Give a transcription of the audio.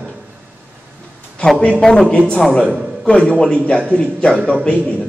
Thầu bên bao nó cái chào rồi, có yếu lý giải thì chở tao bé thì.